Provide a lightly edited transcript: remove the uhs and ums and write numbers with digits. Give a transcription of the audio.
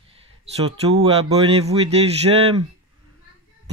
Surtout, abonnez-vous et des j'aime.